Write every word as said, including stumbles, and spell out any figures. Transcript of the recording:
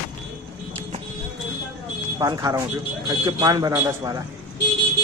पान खा रहा हूँ अभी, खा के पान बनारस वाला।